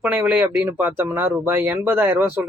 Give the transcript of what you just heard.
விற்பனை விலை அப்படின்னு பார்த்தோம்னா ரூபாய் 80,000 ரூபா.